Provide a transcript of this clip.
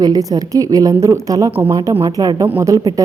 వెళ్ళేసరికి వీళ్ళందరూ తలా ఒక మాట మాట్లాడడం మొదలుపెట్టారు.